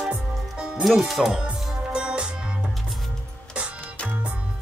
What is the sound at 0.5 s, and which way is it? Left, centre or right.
Music, right.